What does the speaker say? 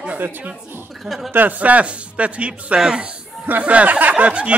That's heap. That's sass. That's heap sass. Sass. That's heap.